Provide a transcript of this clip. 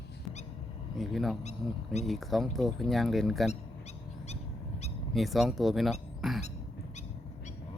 นี่พี่น้องมีอีกสองตัวเพิ่นย่างเล่นกัน นี่สองตัวพี่น้อง